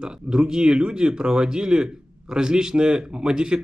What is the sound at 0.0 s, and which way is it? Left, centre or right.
Speech, centre.